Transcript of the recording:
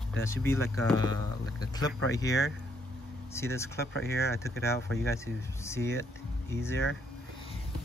There should be like a clip right here. See this clip right here? I took it out for you guys to see it easier.